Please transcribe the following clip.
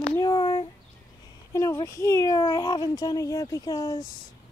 Manure. And over here, I haven't done it yet because